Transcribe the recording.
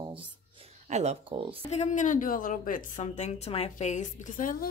I love Kohl's. I think I'm gonna do a little bit something to my face because I look